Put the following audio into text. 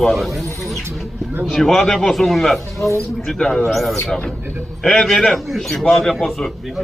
Şifa deposu bunlar. Bir tane daha, evet abi. Evet beyler, şifa deposu.